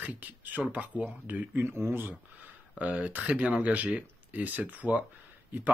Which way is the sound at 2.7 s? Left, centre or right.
Right.